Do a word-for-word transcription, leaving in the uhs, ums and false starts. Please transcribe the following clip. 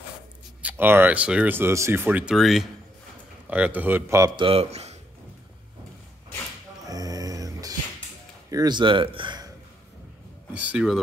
All right, so here's the C forty-three. I got the hood popped up. And here's that. You see where the